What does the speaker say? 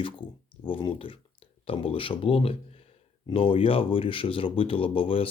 Вовнутрь. Там були шаблони. Но я вирішив зробити лобове.